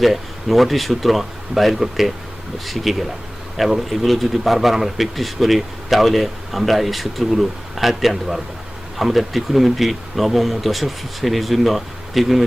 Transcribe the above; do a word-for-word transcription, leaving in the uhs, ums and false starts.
নটি সূত্র বাইর করতে শিখে গেলাম এবং এগুলো যদি বারবার আমরা প্র্যাকটিস করি, তাহলে আমরা এই সূত্রগুলো আয়ত্তে আনতে পারবো। আমাদের ত্রিকোণমিতি নবম ও দশম শ্রেণীর জন্য ত্রিকোণমিতি।